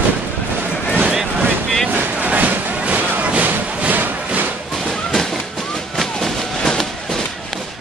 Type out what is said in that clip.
It's cricket.